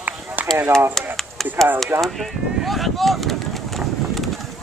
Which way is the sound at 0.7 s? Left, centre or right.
Right.